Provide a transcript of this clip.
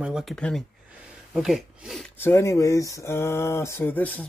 My lucky penny. Okay, so anyways, so this is